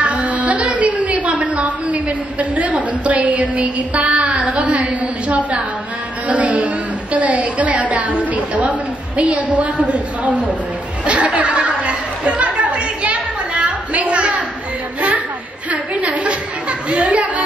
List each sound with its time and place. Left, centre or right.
0.0 s a woman's voice: right
11.1 s chatter: right
15.0 s a sound: right